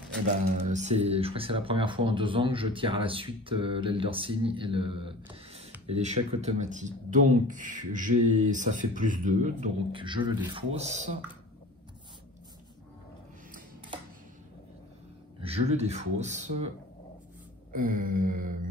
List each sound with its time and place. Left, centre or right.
0.7 s speech: right
15.4 s speech: centre
17.7 s speech: right